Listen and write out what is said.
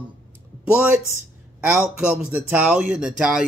But out comes Natalya. Natalya